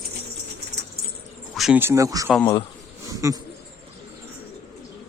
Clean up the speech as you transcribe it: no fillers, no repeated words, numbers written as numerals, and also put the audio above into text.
Kuşun içinde kuş kalmadı.